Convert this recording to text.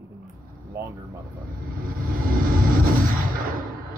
Even longer motherfucker.